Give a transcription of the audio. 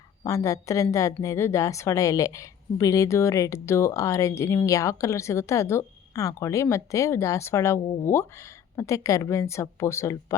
ಒಂದು 10ರಿಂದ 15 ದಾಸವಾಳ ಎಲೆ, ಬಿಳಿದು, ರೆಡ್ದು, ಆರೆಂಜ್, ನಿಮ್ಗೆ ಯಾವ ಕಲರ್ ಸಿಗುತ್ತೋ ಅದು ಹಾಕ್ಕೊಳ್ಳಿ. ಮತ್ತು ದಾಸವಾಳ ಹೂವು ಮತ್ತು ಕರ್ಬೇವಿನ ಸೊಪ್ಪು ಸ್ವಲ್ಪ.